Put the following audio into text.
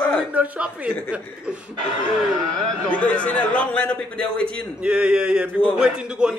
Window shopping. Because you see a long line of people there waiting. Yeah. People waiting to go on.